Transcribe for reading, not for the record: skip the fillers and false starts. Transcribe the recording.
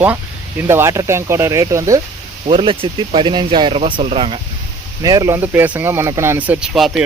இந்த water டேங்கோட rate வந்து 1,15,000 ரூபாய் சொல்கிறாங்க. நேரில் வந்து பேசுங்க, முன்ன பின்ன அனுசரித்து பார்த்து.